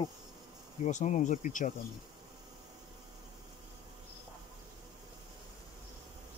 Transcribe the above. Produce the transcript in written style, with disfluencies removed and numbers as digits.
И в основном запечатаны.